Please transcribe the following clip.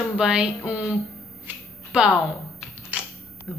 Também um pão.